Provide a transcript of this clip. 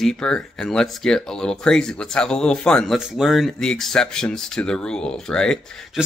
Deeper and let's get a little crazy. Let's have a little fun. Let's learn the exceptions to the rules, right? Just